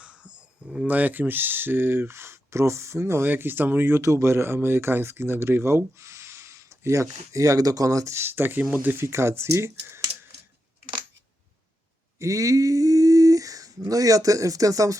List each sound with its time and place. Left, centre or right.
0.0 s a sound: centre
0.9 s speech: right
4.0 s speech: right
8.1 s speech: right
12.2 s speech: right